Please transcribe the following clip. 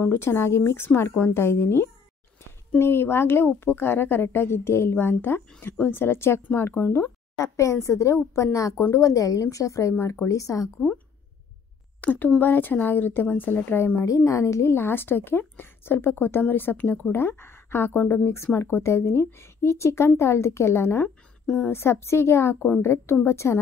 ಚೆನ್ನಾಗಿ ಮಿಕ್ಸ್ ಮಾಡ್ಕೊತಾ ಇದ್ದೀನಿ. ನೀವು ಇವಾಗಲೇ ಉಪ್ಪು ಖಾರ ಕರೆಕ್ಟಾಗಿದೆಯಾ ಇಲ್ವಾ ಅಂತ ಒಂದು ಸಲ ಚೆಕ್ ಮಾಡಿಕೊಂಡು, ತಪ್ಪೆ ಅನಿಸಿದ್ರೆ ಉಪ್ಪನ್ನು ಹಾಕ್ಕೊಂಡು ಒಂದು 2 ನಿಮಿಷ ಫ್ರೈ ಮಾಡ್ಕೊಳ್ಳಿ ಸಾಕು. ತುಂಬಾ ಚೆನ್ನಾಗಿರುತ್ತೆ, ಒಂದು ಸಲ ಟ್ರೈ ಮಾಡಿ. ನಾನಿಲ್ಲಿ ಲಾಸ್ಟಕ್ಕೆ ಸ್ವಲ್ಪ ಕೊತ್ತಂಬರಿ ಸೊಪ್ಪನ್ನ ಕೂಡ ಹಾಕ್ಕೊಂಡು ಮಿಕ್ಸ್ ಮಾಡ್ಕೋತಾ ಇದ್ದೀನಿ. ಈ ಚಿಕನ್ ತಾಳ್ದಕ್ಕೆಲ್ಲನ ಸಬ್ಸಿಗೆ ಹಾಕ್ಕೊಂಡ್ರೆ ತುಂಬ ಚೆನ್ನಾಗಿ.